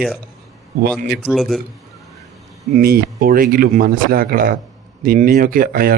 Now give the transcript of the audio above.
വന്നിട്ടുള്ളത്. നീ ഇപ്പോഴെങ്കിലും മനസ്സിലാക്കടാ, നിന്നെയൊക്കെ അയാൾ.